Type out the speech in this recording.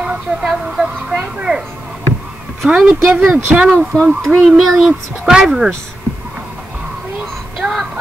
To 1,000 subscribers. Trying to get the channel from 3 million subscribers. Please stop.